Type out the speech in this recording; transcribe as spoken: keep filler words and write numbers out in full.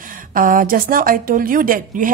Uh, just now I told you that you have.